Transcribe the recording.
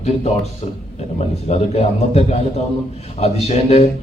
ഒത്തിരി തോട്ട്സ് എന്റെ മനസ്സിൽ. അതൊക്കെ അന്നത്തെ കാലത്തൊന്നും അതിശയന്റെ.